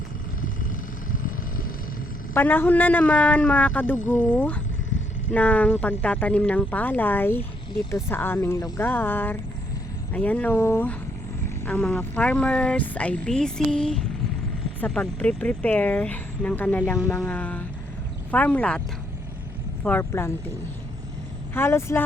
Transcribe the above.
Panahon na naman, mga kadugo, ng pagtatanim ng palay dito sa aming lugar. Ayan o, ang mga farmers ay busy sa pagpre-prepare ng kanilang mga farm lot for planting. Halos lahat.